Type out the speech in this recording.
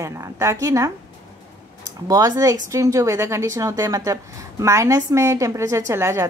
ताकि ना बहुत ज़्यादा एक्सट्रीम जो वेदर कंडीशन होते हैं, मतलब माइनस में टेम्परेचर चला जाता।